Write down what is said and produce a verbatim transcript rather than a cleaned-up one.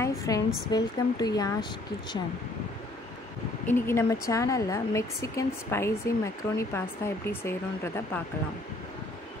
Hi friends, welcome to Yash Kitchen. இன்றைக்கி நம்ம சேனலில் Mexican spicy macaroni pasta எப்படி செய்கிறோன்றதை பார்க்கலாம்.